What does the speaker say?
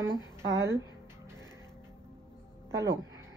Al talón.